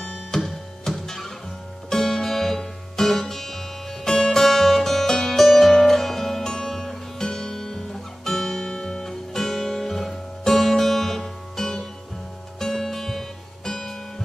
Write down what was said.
(no speech)